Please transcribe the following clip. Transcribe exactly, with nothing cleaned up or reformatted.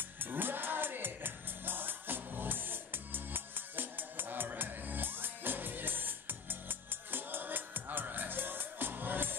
Ride it. All right. All right.